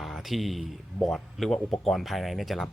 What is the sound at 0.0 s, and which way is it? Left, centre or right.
Speech, centre.